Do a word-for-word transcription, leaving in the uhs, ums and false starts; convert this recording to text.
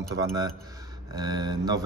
Montowane nowe.